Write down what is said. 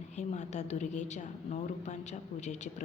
हे माता दुर्गेच्या 9 रूपांच्या पूजेचे.